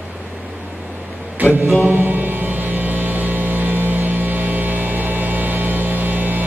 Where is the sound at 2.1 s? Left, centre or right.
Right.